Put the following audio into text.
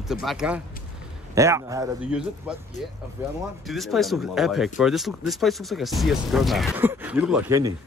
Tobacco. Yeah. I don't know how to use it, but yeah, I found one. Dude, this place looks epic, bro. This place looks like a CSGO map. You look like Kenny.